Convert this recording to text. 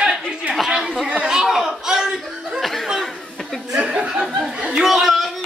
Use your hand. Oh, I already. You want?